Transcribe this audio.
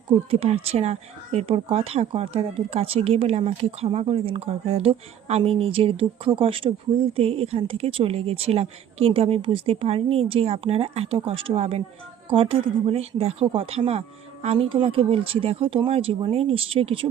করতে পারছে না। এরপর কথা কর্তা দাদুর কাছে গিয়ে বলে, আমাকে ক্ষমা করে দিন কর্তা দাদু, আমি নিজের দুঃখ কষ্ট ভুলতে এখান থেকে চলে গেছিলাম, কিন্তু আমি বুঝতে পারিনি যে আপনারা এত কষ্ট পাবেন। কর্তা দাদু বলে, দেখো কথা মা, আমি তোমাকে বলছি, দেখো তোমার জীবনে নিশ্চয়ই কিছু।